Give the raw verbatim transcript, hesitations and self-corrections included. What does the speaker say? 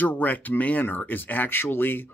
Direct manner is actually